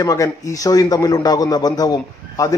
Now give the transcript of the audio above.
മകൻ ഈശോയും തമ്മിലുണ്ടാകുന്ന ബന്ധവും.